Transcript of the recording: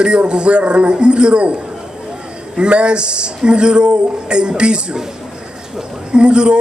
Anterior governo melhorou, mas melhorou em piso, melhorou.